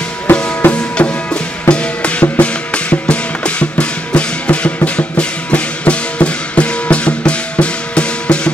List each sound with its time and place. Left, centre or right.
0.3 s music: left
0.7 s music: left